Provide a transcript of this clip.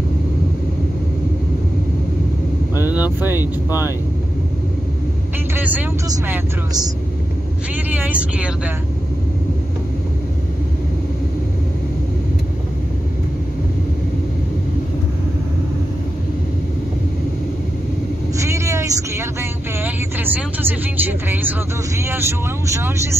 Olha na frente, pai. Em 300 metros, vire à esquerda. Vire à esquerda em PR 323, Rodovia João Jorge.